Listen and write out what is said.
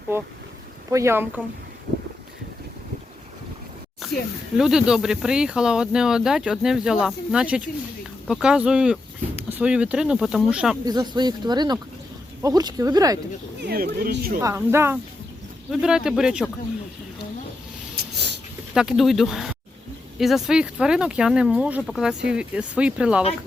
По ямкам. Люди добрі, приїхала одне отдать, одне взяла. Значить, показую свою вітрину, тому що із-за своїх тваринок. Огурчики вибирайте. Ні, бурячок. А, да. Вибирайте бурячок. Так, іду, йду. Із-за своїх тваринок я не можу показати свій прилавок.